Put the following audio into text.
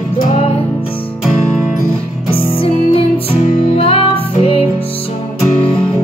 Glass, listening to our favorite song.